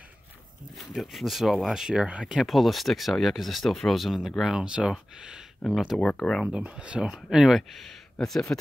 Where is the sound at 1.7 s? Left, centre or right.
Centre.